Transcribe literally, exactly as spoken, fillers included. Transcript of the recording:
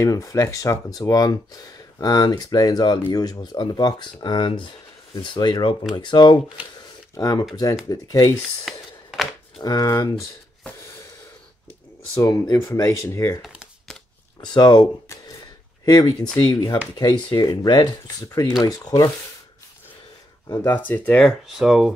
And FlexShock and so on, and explains all the usuals on the box, and we'll slide her open like so, and we're presented with the case and some information here. So here we can see we have the case here in red, which is a pretty nice colour, and that's it there. So.